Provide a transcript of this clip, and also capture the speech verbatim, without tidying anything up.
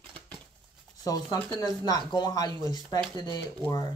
So something that's not going how you expected it, or